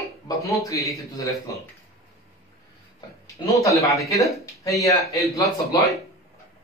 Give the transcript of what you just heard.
But not related to the left lung. طيب، النقطة اللي بعد كده هي ال blood supply.